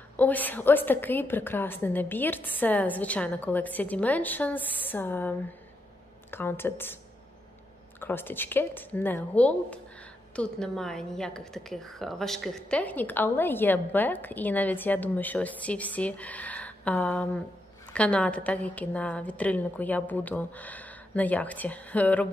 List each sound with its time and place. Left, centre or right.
0.2 s a woman's voice: centre
6.3 s a woman's voice: centre
8.0 s a woman's voice: centre